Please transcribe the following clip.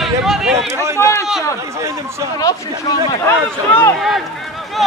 Behind him, Sean.